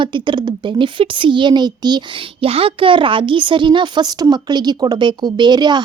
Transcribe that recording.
ಮತ್ತು ಇದ್ರದ್ದು ಬೆನಿಫಿಟ್ಸ್ ಏನೈತಿ, ಯಾಕೆ ರಾಗಿ ಸರಿನ ಫಸ್ಟ್ ಮಕ್ಕಳಿಗೆ ಕೊಡಬೇಕು, ಬೇರೆ.